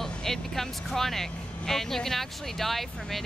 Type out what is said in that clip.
It becomes chronic, and you can actually die from it.